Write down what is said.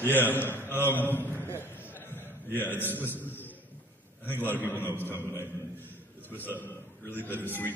Yeah, it's with, I think a lot of people know what's coming tonight. It's with a really bittersweet.